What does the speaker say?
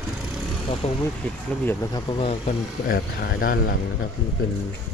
เราคงไม่ผิดระเบียบนะครับ เพราะว่ากันแอบถ่ายด้านหลังนะครับนี่เป็น